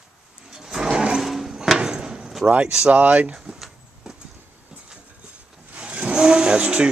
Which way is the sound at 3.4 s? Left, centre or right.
Centre.